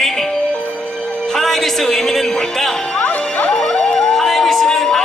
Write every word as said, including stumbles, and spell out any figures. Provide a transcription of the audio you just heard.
의미. 하나이비스 의미는 뭘까? 하나이비스는.